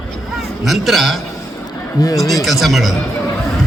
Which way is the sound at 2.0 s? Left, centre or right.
Left.